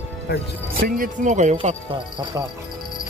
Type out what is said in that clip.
はい、先月のが良かった方。